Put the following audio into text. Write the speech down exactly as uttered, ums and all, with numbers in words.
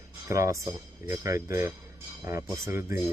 Траса, яка йде е, посередині.